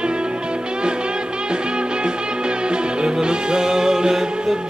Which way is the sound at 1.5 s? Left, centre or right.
Right.